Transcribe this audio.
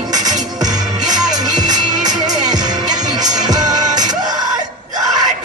Get out of here and get me some money.